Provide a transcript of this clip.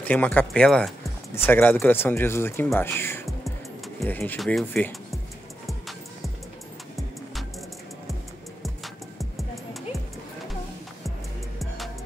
Tem uma capela de Sagrado Coração de Jesus aqui embaixo. E a gente veio ver.